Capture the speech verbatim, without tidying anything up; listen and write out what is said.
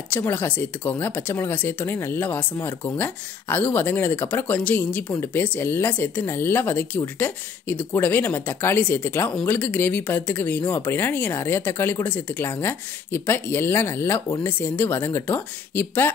பச்சை மிளகா சேர்த்துக்கோங்க. பச்சை மிளகா சேர்த்தோன்னே நல்லா வாசமாக இருக்குங்க. அதுவும் வதங்கினதுக்கப்புறம் கொஞ்சம் இஞ்சி பூண்டு பேஸ்ட் எல்லாம் சேர்த்து நல்லா வதக்கி விட்டுட்டு இது கூடவே நம்ம தக்காளி சேர்த்துக்கலாம். உங்களுக்கு கிரேவி பதத்துக்கு வேணும் அப்படின்னா நீங்கள் நிறையா தக்காளி கூட சேர்த்துக்கலாங்க. இப்போ எல்லாம் நல்லா ஒன்று சேர்ந்து வதங்கட்டும். இப்போ.